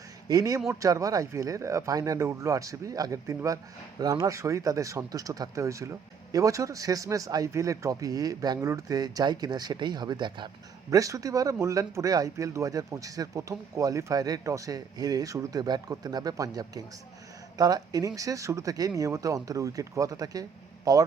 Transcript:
এই নিয়ে মোট চারবার আইপিএলের ফাইনালে উঠল আরসিবি। আগের তিনবার রানার্স হয়েই তাদের সন্তুষ্ট থাকতে হয়েছিল। এবছর শেষমেশ আইপিএলের ট্রফি বেঙ্গালুরুতে যায় কিনা সেটাই হবে দেখার। বৃহস্পতিবার মুল্লানপুরে আইপিএল 2025-এর প্রথম কোয়ালিফায়ারে টসে হেরে শুরুতে ব্যাট করতে নামে পাঞ্জাব কিংস। তারা ইনিংসের শুরু থেকে নিয়মিত অন্তরে উইকেট খোয়াতে থাকে। পাওয়ার।